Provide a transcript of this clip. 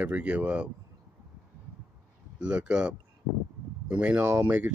Never give up. Look up. We may not all make it.